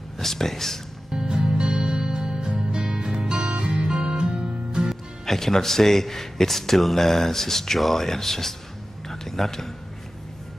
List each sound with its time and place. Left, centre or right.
0.2 s speech: centre
1.1 s music: right
3.3 s music: right
5.2 s speech: centre
9.0 s a sound: centre